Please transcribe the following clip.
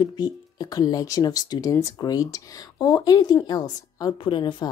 Could be a collection of students, grade, or anything else output on a file.